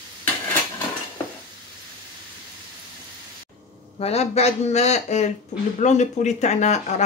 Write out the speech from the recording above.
Voilà، بعد ما ال blanc de poulet تاعنا.